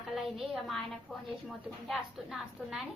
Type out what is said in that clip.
ఆకలి అయింది. ఇక మా ఆయనకు ఫోన్ చేసి మొత్తుకుంటే వస్తున్నా వస్తున్నా అని.